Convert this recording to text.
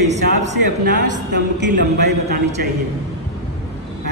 हिसाब से अपना स्तंभ की लंबाई बतानी चाहिए।